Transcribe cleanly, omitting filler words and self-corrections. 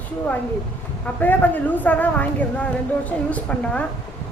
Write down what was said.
Shoe வாங்கி அப்போவே கொஞ்சம் லூஸாக தான் வாங்கியிருந்தோம். 2 வருஷம் யூஸ் பண்ணால்.